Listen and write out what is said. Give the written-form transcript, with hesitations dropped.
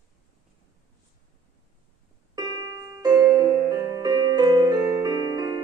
(no speech)